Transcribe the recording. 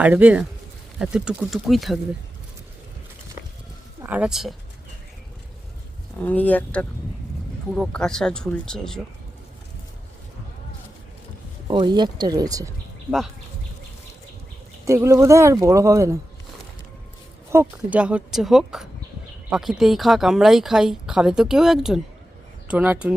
পারবে না, এতটুকুটুকুই থাকবে। আর আছে এই একটা পুরো কাঁচা ঝুলছে। ও এই একটা রয়েছে, বাহ। তো এগুলো বোধহয় আর বড় হবে না। হোক, যা হচ্ছে হোক, পাখিতেই খাক, আমরাই খাই, খাবে তো কেউ একজন। টোনাটুনি।